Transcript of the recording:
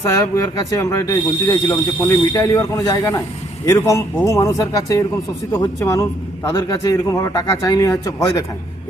সাহেবের কাছে আমরা এটাই বলতে চাইছিলাম যে কোনো মিটাই নেওয়ার কোনো জায়গা নাই। এরকম বহু মানুষের কাছে এরকম শোষিত হচ্ছে মানুষ, তাদের কাছে এরকমভাবে টাকা চাইনি হচ্ছে, ভয় দেখায়।